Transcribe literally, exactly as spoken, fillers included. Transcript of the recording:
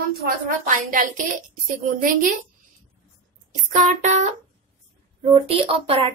हम थोड़ा थोड़ा पानी डाल के इसे गूंदेंगे। इसका आटा रोटी और पराठे।